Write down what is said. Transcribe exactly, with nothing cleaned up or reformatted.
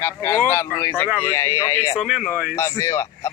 Por causa da luz aqui, aí, aí, então quem some é nós. Pra ver, ó.